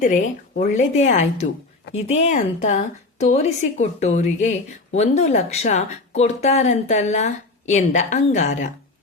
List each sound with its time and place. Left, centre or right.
0.0 s a woman's voice: left